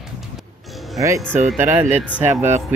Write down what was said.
Alright, so tara, let's have a quick